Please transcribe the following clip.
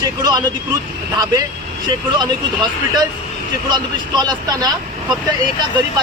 शेकडो अनधिकृत ढाबे, शेकडो अनधिकृत हॉस्पिटल्स, शेकडो अनधिकृत स्टॉल असताना फक्त एका गरीब.